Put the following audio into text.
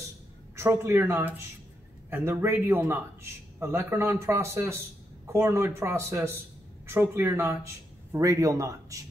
Trochlear notch, and the radial notch. Olecranon process, coronoid process, trochlear notch, radial notch.